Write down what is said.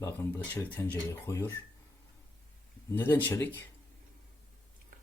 Bakın burada çelik tencereye koyuyor. Neden çelik?